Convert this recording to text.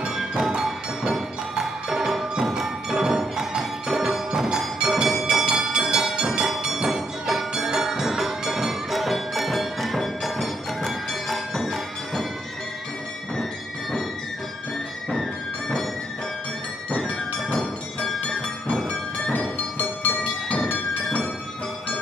(no speech)